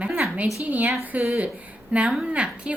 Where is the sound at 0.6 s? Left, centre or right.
Right.